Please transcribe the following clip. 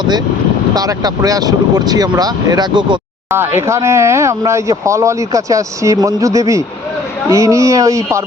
তার একটা প্রয়াস শুরু করছি আমরা। এর আগেও এখানে আমরা এই যে ফলওয়ালির কাছে আসছি, মঞ্জু দেবী, ইনি ওই।